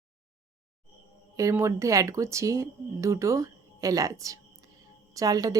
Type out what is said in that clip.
এর মধ্যে অ্যাড করছি দুটো এলাচ। চালটা।